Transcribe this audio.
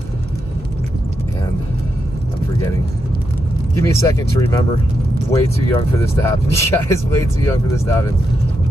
And I'm forgetting. Give me a second to remember. Way too young for this to happen, you guys. Way too young for this to happen.